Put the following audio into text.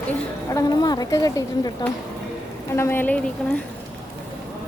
അവിടെ അങ്ങനെ മറയൊക്കെ കെട്ടിയിട്ടുണ്ട് കേട്ടോ. അവിടെ മേലെ ഇരിക്കണ.